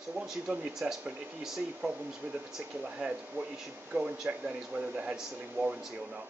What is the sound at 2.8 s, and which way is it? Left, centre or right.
Speech, centre.